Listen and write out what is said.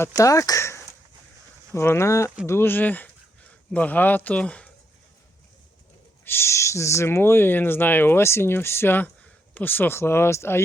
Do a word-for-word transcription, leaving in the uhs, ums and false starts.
А так вона дуже багато зимою, я не знаю, осінню вся посохла. А.